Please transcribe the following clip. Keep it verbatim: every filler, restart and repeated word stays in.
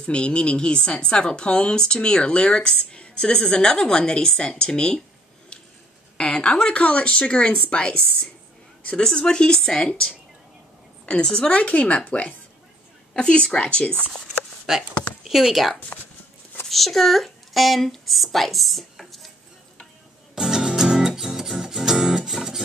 Me, meaning he sent several poems to me or lyrics. So this is another one that he sent to me. And I want to call it Sugar and Spice. So this is what he sent, and this is what I came up with. A few scratches, but here we go. Sugar and Spice.